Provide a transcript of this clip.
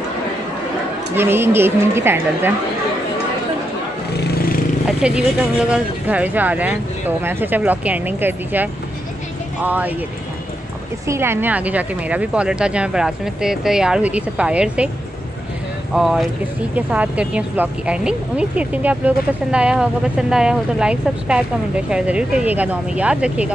ये मेरी इंगेजमेंट की सैंडल्स हैं। अच्छा जी, बस हम लोग घर जा रहे हैं, तो मैंने सोचा ब्लॉग की एंडिंग कर दी जाए। और ये देखें, अब इसी लाइन में आगे जाके मेरा भी पार्लर था जहाँ मैं बारात में तैयार हुई थी सफ़ायर से। और इसी के साथ करती हूँ इस ब्लॉग की एंडिंग। उम्मीद करती हूँ कि आप लोगों को पसंद आया होगा। पसंद आया हो तो like, subscribe, comment और शेयर ज़रूर करिएगा। दुआ में याद रखिएगा।